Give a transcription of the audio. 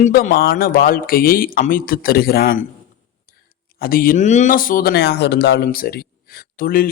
இன்பமான வாழ்க்கையை அமைத்து தருகிறான். அது என்ன சோதனையாக இருந்தாலும் சரி, தொழில்.